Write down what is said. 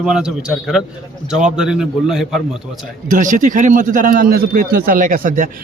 स्वाभिमानाचा विचार करत जबाबदारीने बोलणं हे फार महत्त्वाचं आहे. दहशतीखाली मतदारांना आणण्याचा प्रयत्न चाललाय का सध्या?